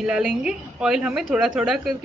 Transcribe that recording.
मिला लेंगे। ऑयल हमें थोड़ा थोड़ा करके।